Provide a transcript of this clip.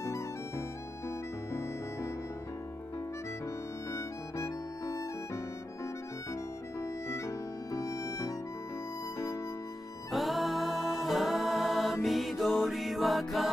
ああ、緑は。